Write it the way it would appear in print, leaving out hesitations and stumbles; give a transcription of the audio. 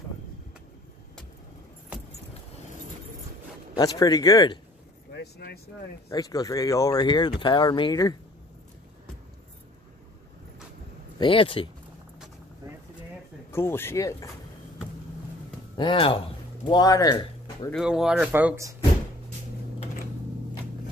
That's pretty good. Nice, nice, nice. Rice goes right over here, the power meter. Fancy. Fancy, fancy. Cool shit. Now, water. We're doing water, folks.